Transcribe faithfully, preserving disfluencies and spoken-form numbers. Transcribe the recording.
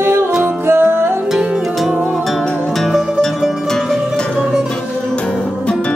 Pelo caminho.